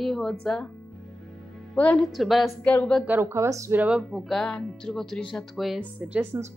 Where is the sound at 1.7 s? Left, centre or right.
Left.